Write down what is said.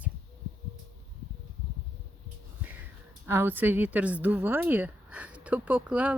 А оце вітер здуває, то поклала.